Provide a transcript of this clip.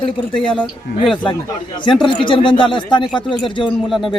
पातळीपर्यंत यायला वेळच लागणार. सेंट्रल किचन बंद झालं, स्थानिक पातळीवर जर जेवण मुलांना.